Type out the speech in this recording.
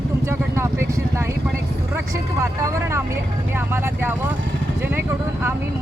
तुमच्याकडनं अपेक्षित नाही, पण एक सुरक्षित वातावरण तुम्ही आम्हाला द्यावं, जेणेकरून आम्ही.